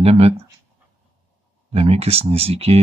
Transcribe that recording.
Limit demê x nêzîkî.